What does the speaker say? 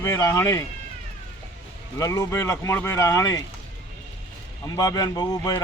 રાહણી, Lallubhai લખમણભાઈ રાહાણી, Ambaben Babubhai.